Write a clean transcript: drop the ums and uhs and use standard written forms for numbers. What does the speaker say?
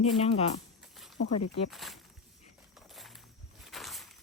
เฮ็ดหยังก็ บ่ค่อยได้เก็บ